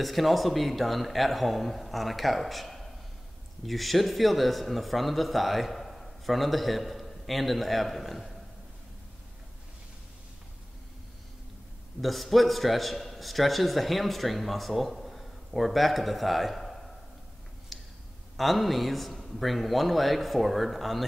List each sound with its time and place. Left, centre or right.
0.0 s a man's voice: centre
12.0 s a man's voice: centre
17.7 s a sound: centre
18.3 s a man's voice: centre